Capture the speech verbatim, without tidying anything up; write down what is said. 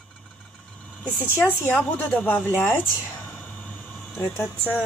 И сейчас я буду добавлять этот.